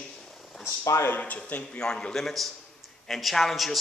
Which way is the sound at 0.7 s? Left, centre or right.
Left.